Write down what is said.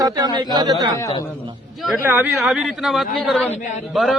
સાથે અમે એકલા જ હતા. એટલે આવી આવી રીતના વાત નહીં કરવાની, બરાબર.